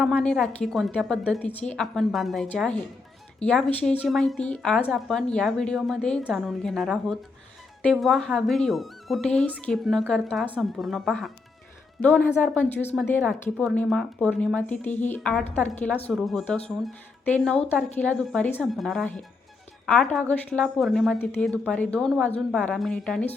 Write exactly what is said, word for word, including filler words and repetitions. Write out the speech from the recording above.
प्रमाणे राखी कोणत्या पद्धतीची आपण बांधायची आहे याविषयीची माहिती आज आपण या व्हिडिओमध्ये जाणून घेणार आहोत. तेव्हा हा व्हिडिओ कुठेही स्किप न करता संपूर्ण पहा. दोन हजार पंचवीसमध्ये राखी पौर्णिमा पौर्णिमा तिथी ही आठ तारखेला सुरू होत असून ते नऊ तारखेला दुपारी संपणार आहे. आठ ऑगस्टला पौर्णिमा तिथी दुपारी दोन वाजून बारा मिनिटांनी.